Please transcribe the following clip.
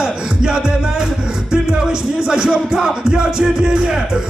Ja demen, ty miałeś mnie za ziomka, ja ciebie nie.